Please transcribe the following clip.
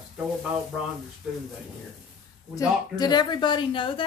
Store-bought bronzer stew that year. Did everybody know that?